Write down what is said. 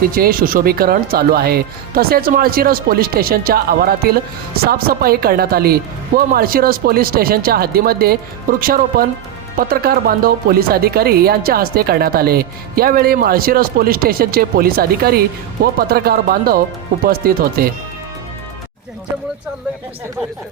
चे सुशोभीकरण चालू आहे. तसेच माळशिरस पोलीस स्टेशनच्या आवारातील साफसफाई करण्यात आली व माळशिरस पोलीस स्टेशनच्या हद्दीमध्ये वृक्षारोपण पत्रकार बांधव, पोलीस अधिकारी यांच्या हस्ते करण्यात आले. यावेळी माळशिरस पोलीस स्टेशनचे पोलीस अधिकारी व पत्रकार बांधव उपस्थित होते. ज्यांच्यामुळे चाललंय.